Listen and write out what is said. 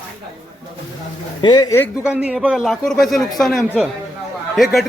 हे एक दुकान नाही, हे बघा, लाखो रुपयाचं नुकसान आहे आमचं. हे गट.